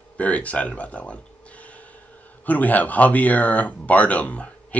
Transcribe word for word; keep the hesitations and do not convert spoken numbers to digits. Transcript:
Very excited about that one. Who do we have? Javier Bardem.